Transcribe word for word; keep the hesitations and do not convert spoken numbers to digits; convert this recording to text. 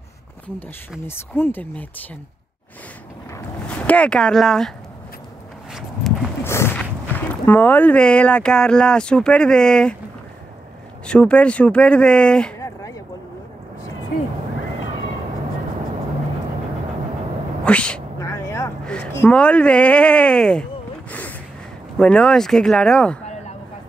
Wunderschönes Hundemädchen. Què, Carla? Molt bé, la Carla, superbé. Super, super bé. Sí. Ui. Molt bé. Bueno, es que claro.